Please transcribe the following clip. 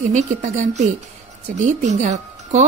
Ini kita ganti. Jadi tinggal ko.